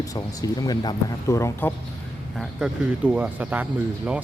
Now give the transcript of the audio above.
12 สีน้ำเงินดำนะครับ ตัวรองท็อปนะฮะก็คือตัวสตาร์ทมือล้อ